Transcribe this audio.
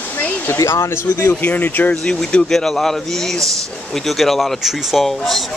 To be honest with you, here in New Jersey, we do get a lot of these. We do get a lot of treefalls.